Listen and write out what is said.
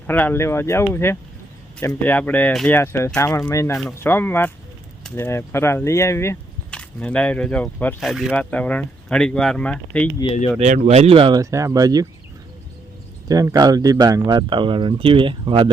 ફરાળ લેવા જવું છે, કેમ કે આપણે રહ્યા છે શ્રાવણ મહિનાનો સોમવાર, એટલે ફરાળ લઈ આવીએ. ને ડાયરો જો વરસાદી વાતાવરણ ઘડીક વારમાં થઈ ગયું, જો રેડું હાલ્યું આવે છે આ બાજુ. કેમ કાલ ડિબાંગ વાતાવરણ થયું છે, વાદળ.